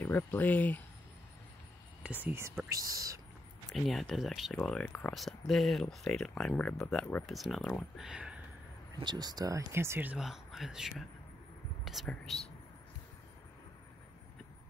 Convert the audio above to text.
Ripley, Disperse. And yeah, it does actually go all the way across that little faded line right above that rip is another one. It just, you can't see it as well. Look at this shit. Disperse.